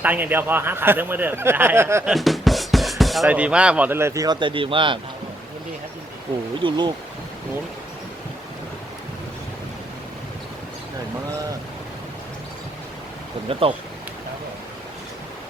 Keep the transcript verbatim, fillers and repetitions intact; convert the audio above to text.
ตังค์อย่างเดียวพอฮะถามเรื่องมาเดิมได้ครับ ใจดีมากบอกได้เลยที่เขาใจดีมาก ครับผมยินดีครับยินดี โอ้ยดูลูกนู้นใหญ่มากฝนก็ตก ครับผม